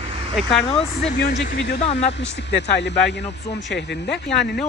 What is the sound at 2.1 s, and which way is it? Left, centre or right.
Speech, left.